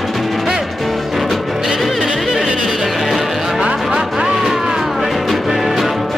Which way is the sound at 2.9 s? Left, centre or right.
Centre.